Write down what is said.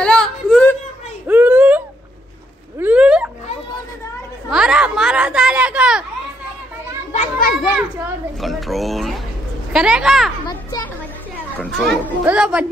मारो मारो साले को। बस बस छोड़। कंट्रोल करेगा बच्चा बच्चा कंट्रोल। तो।